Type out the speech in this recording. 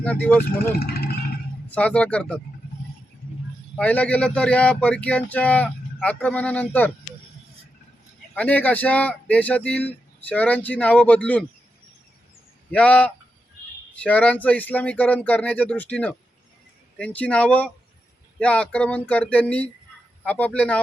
दिवस म्हणून साजरा करतात. पाहायला गेलं तर या परकीयांच्या आक्रमणानंतर अनेक अशा देशातील शहरांची नावं बदलून या शहरांचं इस्लामीकरण करण्याच्या दृष्टीनं त्यांची नावं या आक्रमणकर्त्यांनी आपापले नाव.